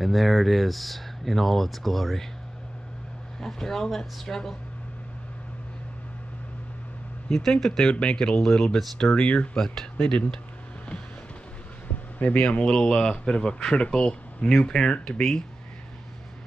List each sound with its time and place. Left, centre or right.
0.0 s speech: centre
3.3 s speech: centre
7.2 s speech: centre
9.1 s speech: left
12.4 s speech: centre